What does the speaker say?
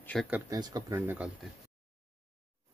Check करते हैं, इसका प्रिंट निकालते हैं।